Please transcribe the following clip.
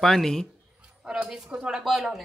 पानी। और अभी इसको थोड़ा बॉईल होने।